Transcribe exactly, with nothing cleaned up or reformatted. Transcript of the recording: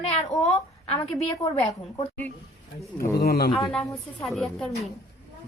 আর ও আমাকে বিয়ে করবে এখন। আপু, তোমার নাম কি? আমার নাম হচ্ছে সাদিয়া আক্তার মিম।